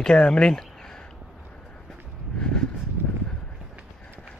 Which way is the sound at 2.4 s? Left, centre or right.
Centre.